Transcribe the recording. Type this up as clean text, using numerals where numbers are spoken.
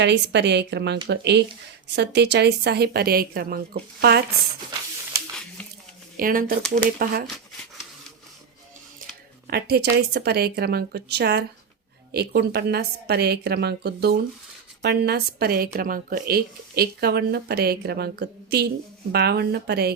40 पर्याय क्रमांक 1, 47चा आहे पर्याय क्रमांक 5. यानंतर पुढे पहा, 48चा पर्याय क्रमांक 4, 49 पर्याय क्रमांक 2, 50 पर्याय क्रमांक 1, 51 पर्याय क्रमांक 3, 52 पर्याय.